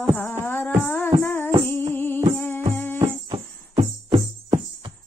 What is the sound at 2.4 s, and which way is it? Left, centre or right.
Music, left.